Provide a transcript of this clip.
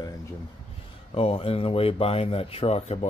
Engine. Oh, and in the way of buying that truck, I bought